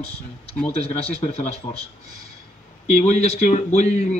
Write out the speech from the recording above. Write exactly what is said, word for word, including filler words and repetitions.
Moltes gràcies per fer l'esforç. I vull, escriure, vull.